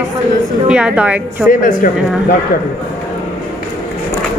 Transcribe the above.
Yeah, dark chocolate. Same as chocolate, dark chocolate.